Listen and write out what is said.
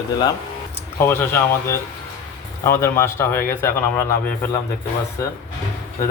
দিলাম। অবশেষে আমাদের মাছটা হয়ে গেছে, এখন আমরা নামিয়ে ফেললাম, দেখতে পাচ্ছেন।